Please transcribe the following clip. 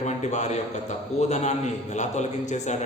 వారి యొక్క తక్కువ ధనాన్ని ఎలా తొలగించేశాడు?